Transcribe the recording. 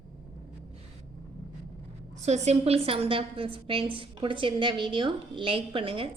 So simple some தான் friends. பிடிச்சிருந்தா video like பண்ணுங்கள்.